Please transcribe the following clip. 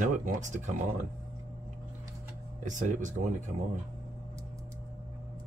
No, it wants to come on. It said it was going to come on.